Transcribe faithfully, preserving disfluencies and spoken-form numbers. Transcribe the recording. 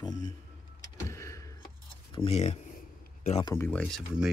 From, from here. There are probably ways of removing.